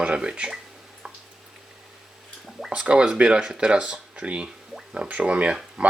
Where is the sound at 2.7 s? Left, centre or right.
Centre.